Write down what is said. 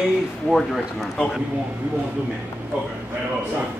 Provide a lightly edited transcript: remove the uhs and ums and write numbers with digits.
Or direct to garment. Okay. We won't do many. Okay. Some.